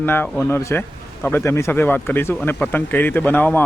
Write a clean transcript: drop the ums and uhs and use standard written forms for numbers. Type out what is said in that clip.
ના ઓનર છે, તો આપણે તેમની સાથે વાત કરીશું અને પતંગ કઈ રીતે બનાવવામાં.